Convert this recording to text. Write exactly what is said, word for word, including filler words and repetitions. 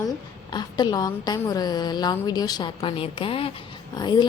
After long time ஒரு long video share பண்ணியிருக்கேன். இதில்.